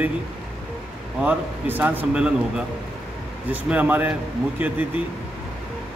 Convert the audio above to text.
और किसान सम्मेलन होगा, जिसमें हमारे मुख्य अतिथि।